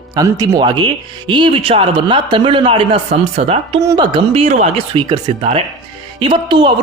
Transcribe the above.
ಅಂತಿಮವಾಗಿ ಈ ವಿಚಾರವನ್ನ ತಮಿಳುನಾಡಿನ ಸಂಸದ ತುಂಬಾ ಗಂಭೀರವಾಗಿ ಸ್ವೀಕರಿಸಿದ್ದಾರೆ. ಇವತ್ತು ಅವರು.